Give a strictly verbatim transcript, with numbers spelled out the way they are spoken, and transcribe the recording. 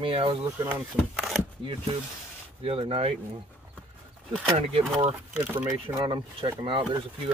Me, I was looking on some YouTube the other night and just trying to get more information on them, check them out. There's a few.